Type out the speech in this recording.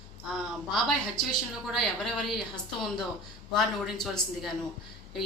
బాబాయ్ హత్య విషయంలో కూడా ఎవరెవరి హస్తం ఉందో వారిని ఓడించవలసిందిగాను.